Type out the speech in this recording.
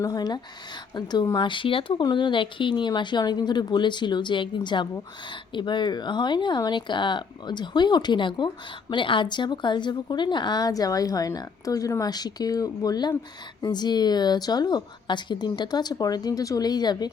হয় না। তো মাসিরা তো কোনোদিনও দেখেই নি, মাসি অনেকদিন ধরে বলেছিল যে একদিন যাব। এবার হয় না, মানে হয়ে ওঠে না গো, মানে আজ যাবো কাল যাবো করে না আর যাওয়াই হয় না। তো ওই জন্য মাসিকেও বললাম যে চলো আজকের দিনটা তো আছে, পরের দিন তো চলেই যাবে।